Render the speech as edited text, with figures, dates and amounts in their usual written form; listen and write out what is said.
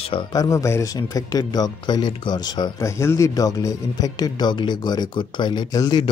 Parvovirus infected dog toilet गर्छ र healthy डगले infected डगले गरेको टोयलेट हेल्दी।